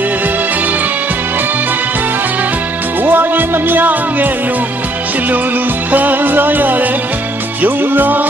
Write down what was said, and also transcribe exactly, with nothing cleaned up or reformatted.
ဘဝကြီးမမျှခဲ့လို့ချစ်လို့လူခံစားရတယ်ယုံစား။